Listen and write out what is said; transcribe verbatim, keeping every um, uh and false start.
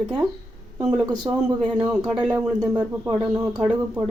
இருக்கேன். உங்களுக்கு சோம்பு வேணும், கடலை உளுந்தம்பருப்பு போடணும், கடுகு போடணும்.